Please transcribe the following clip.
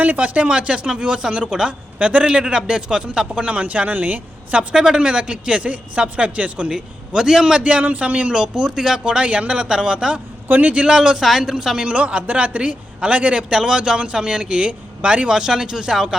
First time watch చేస్తున్న viewers అందరూ కూడా weather related updates కోసం తప్పకుండా మన ఛానల్ని సబ్స్క్రైబ్ బటన్ మీద క్లిక్ చేసి సబ్స్క్రైబ్ చేసుకోండి. ఉదయం మధ్యాహ్నం సమయంలో పూర్తిగా కూడా ఎండల తర్వాత కొన్ని జిల్లాల్లో సాయంత్రం సమయంలో అర్ధరాత్రి అలాగే రేపు తెల్లవారుజామున సమయానికి భారీ వర్షాలను చూసే అవకాశం.